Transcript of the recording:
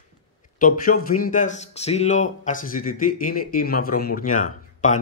Το πιο vintage ξύλο ασυζητητί είναι η μαυρομουρνιά.